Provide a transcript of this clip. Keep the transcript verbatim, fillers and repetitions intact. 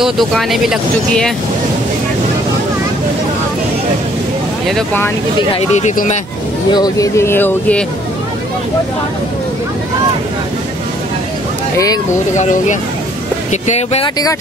तो दुकानें भी लग चुकी है। ये तो पान की दिखाई दी थी तुम्हें, ये हो गई जी, ये हो गई, एक भूत घर हो गया। कितने रुपए का टिकट?